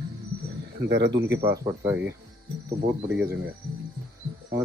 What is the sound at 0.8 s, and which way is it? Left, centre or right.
Speech, right.